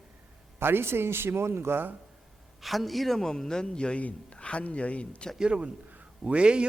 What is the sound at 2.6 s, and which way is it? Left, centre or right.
Speech, centre.